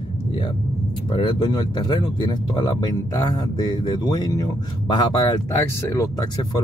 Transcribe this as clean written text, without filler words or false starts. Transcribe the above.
Ya. Pero eres dueño del terreno, tienes todas las ventajas de dueño, vas a pagar taxes, los taxes fueron.